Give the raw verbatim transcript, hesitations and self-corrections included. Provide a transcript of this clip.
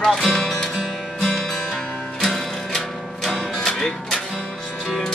From the big horse to